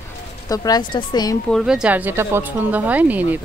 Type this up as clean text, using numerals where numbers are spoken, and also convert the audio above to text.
তো প্রাইসটা সেম পড়বে, যার যেটা পছন্দ হয় নিয়ে নেবে।